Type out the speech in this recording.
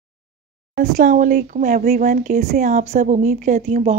अस्सलाम वालेकुम एवरीवन, कैसे हैं आप सब? उम्मीद करती हूँ बहुत।